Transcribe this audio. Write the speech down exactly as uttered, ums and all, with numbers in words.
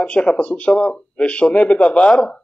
המשך הפסוק שם? ושונה בדבר.